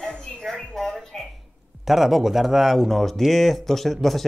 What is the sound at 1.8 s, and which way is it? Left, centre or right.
Speech, centre.